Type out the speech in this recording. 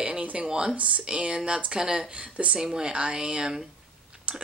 Anything once, and that's kind of the same way I am.